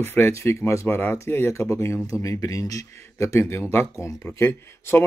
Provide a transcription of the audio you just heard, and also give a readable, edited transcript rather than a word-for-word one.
O frete fique mais barato e aí acaba ganhando também brinde, dependendo da compra, ok? Só.